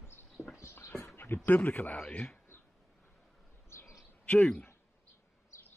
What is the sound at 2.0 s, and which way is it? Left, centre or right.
Speech, centre.